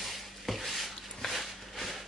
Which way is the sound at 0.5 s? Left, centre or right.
Centre.